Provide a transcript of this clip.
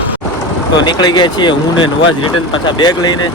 તો નીકળી ગયા છીએ હું ને નવાજ રિટર્ન પાછા બેગ લઈને.